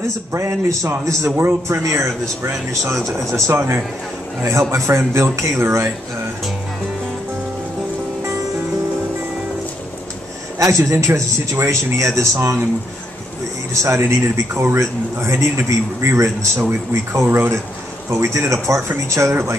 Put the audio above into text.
This is a brand new song. This is a world premiere of this brand new song. It's a song I helped my friend Bill Kaylor write. Actually, it was an interesting situation. He had this song and he decided it needed to be co-written, or it needed to be rewritten, so we co-wrote it. But we did it apart from each other. Like